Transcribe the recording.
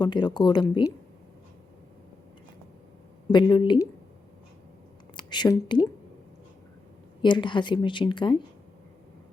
ಕೊಂಡಿರೋ ಗೋಡಂಬಿ, ಬೆಳ್ಳುಳ್ಳಿ, ಶುಂಠಿ, 2 ಹಸಿಮೆಣಸಿನ್ಕಾಯಿ.